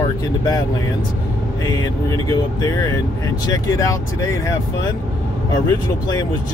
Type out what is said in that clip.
Park in the Badlands, and we're going to go up there and check it out today and have fun. Our original plan was